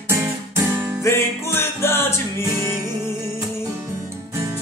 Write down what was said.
Vem cuidar de mim.